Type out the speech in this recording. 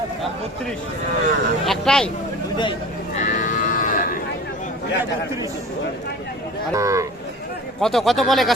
একটাই? কত কত বলে?